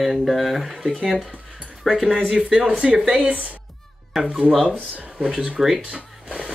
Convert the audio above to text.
And they can't recognize you if they don't see your face. I have gloves, which is great.